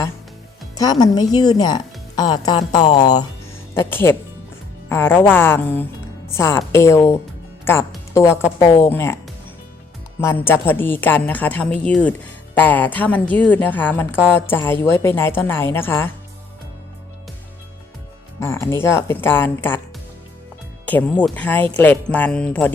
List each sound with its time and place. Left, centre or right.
0.8 s a woman's voice: centre
18.3 s a woman's voice: centre
20.8 s a woman's voice: centre